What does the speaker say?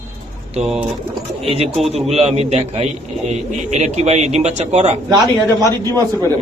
তো এই যে কবুতরগুলো আমি দেখাই, এটা কি ভাই ডিম বাচ্চা করা? রানিং, এটা মাটির ডিম আছে।